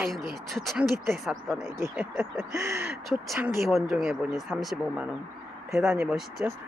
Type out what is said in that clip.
여기 초창기 때 샀던 애기. 초창기 원종 에보니 35만원. 대단히 멋있죠?